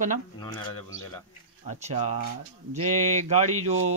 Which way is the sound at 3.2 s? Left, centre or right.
Centre.